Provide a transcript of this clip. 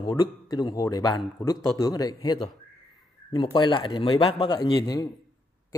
Hồ Đức, cái đồng hồ để bàn của Đức to tướng ở đây hết rồi. Nhưng mà quay lại thì mấy bác lại nhìn thấy.